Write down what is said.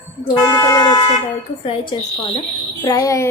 Gold colour వచ్చే వరకు fry చేసుకోవాలి. ఫ్రై.